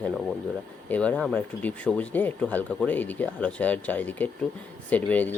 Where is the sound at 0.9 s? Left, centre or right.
Centre.